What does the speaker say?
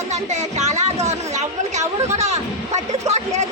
అంటే చాలా దారుణం. ఎవరికి ఎవరు కూడా పట్టించుకోవట్లేదు.